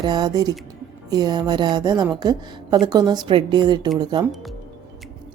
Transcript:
വരാതെ നമുക്ക് പതുക്കെ ഒന്ന് സ്പ്രെഡ് ചെയ്തിട്ട് കൊടുക്കാം.